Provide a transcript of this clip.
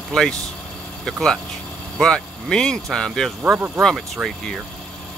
Replace the clutch. But meantime, there's rubber grommets right here.